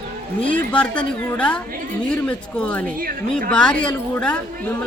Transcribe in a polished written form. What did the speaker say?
మీ భర్తని కూడా మీరు మెచ్చుకోవాలి, మీ భార్యలు కూడా మిమ్మల్ని.